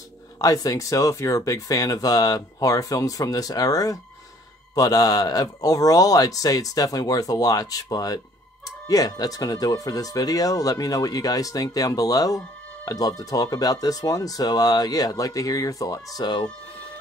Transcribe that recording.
I think so, if you're a big fan of horror films from this era. But overall, I'd say it's definitely worth a watch. But yeah, that's going to do it for this video. Let me know what you guys think down below. I'd love to talk about this one. So yeah, I'd like to hear your thoughts. So